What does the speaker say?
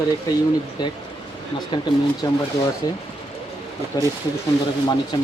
একটা unique bag, মাঝখানে একটা মেইন চেম্বার দেওয়া আছে, ভিতরে খুবই সুন্দর হবে মানি চেম্বার।